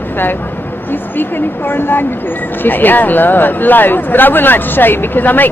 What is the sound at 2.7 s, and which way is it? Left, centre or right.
Speech, left.